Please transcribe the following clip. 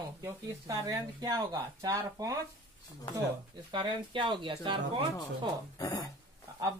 क्योंकि इसका रेंज क्या होगा 4 5 6, इसका रेंज क्या हो गया 4 5 6। अब।